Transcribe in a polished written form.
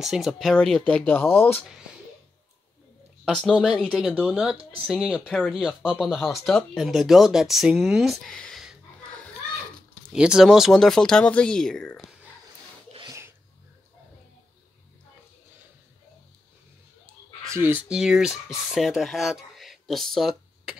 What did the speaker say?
Sings a parody of Deck the Halls. A snowman eating a donut, singing a parody of Up on the Housetop, and the goat that sings It's the most wonderful time of the year. See his ears, his Santa hat, the sock.